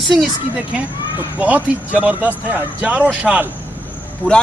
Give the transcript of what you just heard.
Finishing इसकी देखें तो बहुत ही जबरदस्त है, हजारों साल पुरानी।